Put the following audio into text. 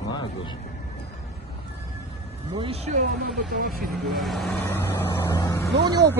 Знаю даже. Ну еще он об этом вообще не говорит. Ну, у него